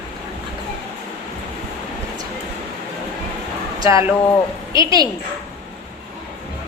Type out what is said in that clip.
ચાલો, ઈટિંગ.